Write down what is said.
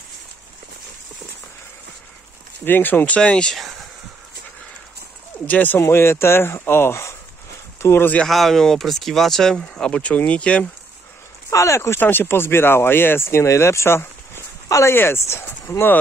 Większą część. Gdzie są moje te? O, tu rozjechałem ją opryskiwaczem albo ciągnikiem. Ale jakoś tam się pozbierała. Jest nie najlepsza, ale jest. No.